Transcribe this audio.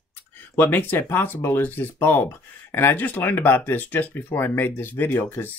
What makes that possible is this bulb. And I just learned about this just before I made this video because